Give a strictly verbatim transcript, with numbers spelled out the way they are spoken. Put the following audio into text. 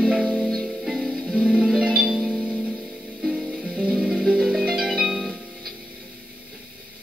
(no speech)